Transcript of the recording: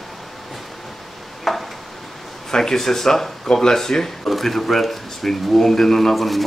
Thank you, sister. God bless you. The pita bread has been warmed in an oven.